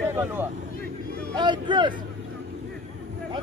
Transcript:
Hey, Chris.